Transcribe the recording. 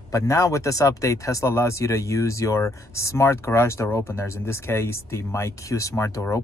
But now with this update, Tesla allows you to use your smart garage door openers, in this case, the MyQ smart door opener.